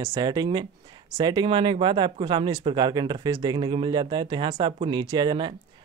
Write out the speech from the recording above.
Setting में आने के बाद आपको सामने इस प्रकार का इंटरफेस देखने को मिल जाता है। तो यहाँ से आपको नीचे आ जाना है।